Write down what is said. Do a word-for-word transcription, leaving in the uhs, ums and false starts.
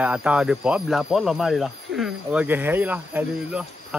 ตาเดี๋ยวปอบลาปอเรามาเลยล่ะเอาไว้แกให้ละให้ดูละ。